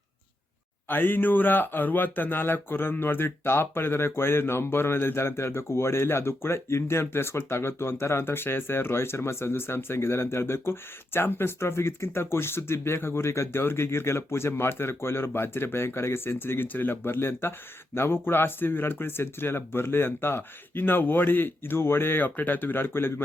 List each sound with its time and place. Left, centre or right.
0.9 s speech: left